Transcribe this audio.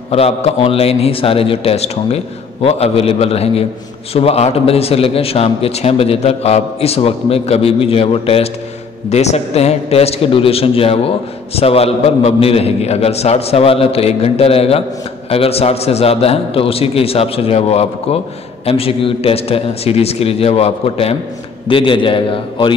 और आपका ऑनलाइन ही सारे जो टेस्ट होंगे वो अवेलेबल रहेंगे। सुबह 8 बजे से लेकर शाम के 6 बजे तक आप इस वक्त में कभी भी जो है वो टेस्ट दे सकते हैं। टेस्ट की ड्यूरेशन जो है वो सवाल पर मबनी रहेगी। अगर 60 सवाल है तो 1 घंटा रहेगा, अगर 60 से ज़्यादा है तो उसी के हिसाब से जो है वो आपको MCQ test series के लिए जो है वो आपको टाइम दे दिया जाएगा। और।